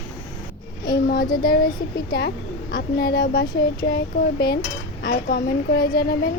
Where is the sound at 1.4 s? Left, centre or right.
Left.